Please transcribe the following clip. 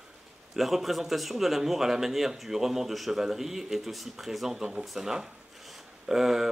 La représentation de l'amour à la manière du roman de chevalerie est aussi présente dans Roxana.